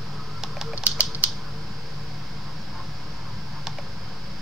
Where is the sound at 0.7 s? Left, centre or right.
Centre.